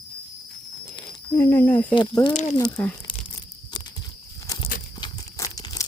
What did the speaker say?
น้อยๆๆ แฟบเบิดเนาะค่ะ